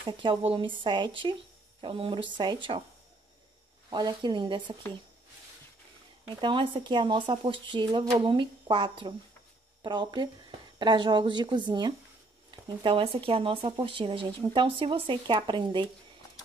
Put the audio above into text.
Esse aqui é o volume 7, que é o número 7, ó. Olha que linda essa aqui. Então, essa aqui é a nossa apostila volume 4, própria para jogos de cozinha. Então, essa aqui é a nossa apostila, gente. Então, se você quer aprender